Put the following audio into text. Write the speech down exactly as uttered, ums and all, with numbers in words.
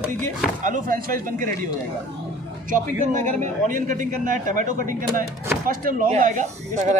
दीजिए, आलू French fries बन के रेडी हो जाएगा। चॉपिंग करना है घर में, ऑनियन कटिंग करना है, टमाटो कटिंग करना है। First time long आएगा। इसको।